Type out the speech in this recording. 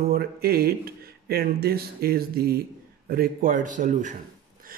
Over 8, and this is the required solution.